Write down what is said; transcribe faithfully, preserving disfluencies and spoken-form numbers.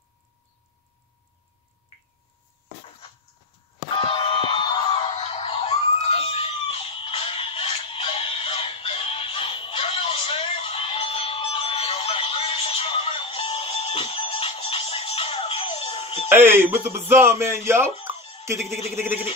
Hey, Mister Bizarre Man, yo.